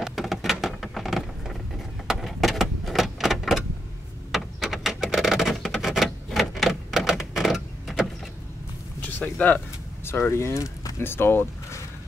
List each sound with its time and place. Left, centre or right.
0.0 s a sound: centre
2.0 s vehicle: centre
4.3 s a sound: centre
9.0 s speech: left
10.0 s speech: left
11.0 s speech: left